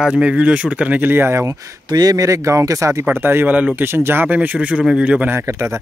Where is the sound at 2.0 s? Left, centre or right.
Right.